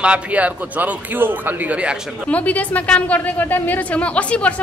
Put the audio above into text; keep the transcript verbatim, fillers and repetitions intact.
माफियाहरूको जरो के हो उखाल्ने गरी एक्सन। म विदेशमा काम गर्दै गर्दा मेरो छेउमा अस्सी वर्ष।